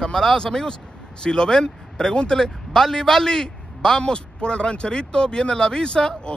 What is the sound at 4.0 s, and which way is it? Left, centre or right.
Speech, left.